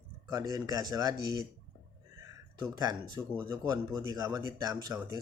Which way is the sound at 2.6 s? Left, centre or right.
Centre.